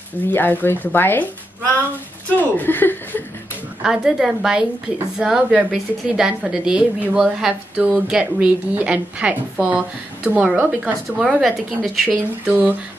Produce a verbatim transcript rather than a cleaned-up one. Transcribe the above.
We are going to buy round two. Other than buying pizza, we are basically done for the day. We will have to get ready and pack for tomorrow because tomorrow we are taking the train to